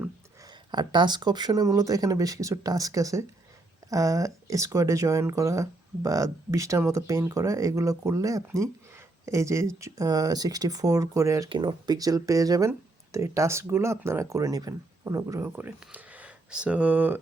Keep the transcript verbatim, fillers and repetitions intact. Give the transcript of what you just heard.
আর task অপশনে মূলত এখানে বেশ কিছু টাস্ক আছে, স্কোয়াডে জয়েন করা বা বিশটার মতো পেইন্ট করা, এগুলো করলে আপনি এই যে সিক্সটি ফোর করে আর কি not pixel পেয়ে যাবেন। তো এই টাস্কগুলো আপনারা করে নেবেন অনুগ্রহ করে। সো।